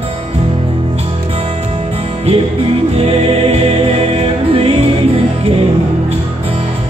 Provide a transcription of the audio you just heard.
If we never meet again.